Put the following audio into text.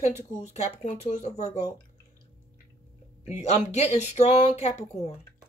Pentacles, Capricorn, Taurus, or Virgo. I'm getting strong Capricorn.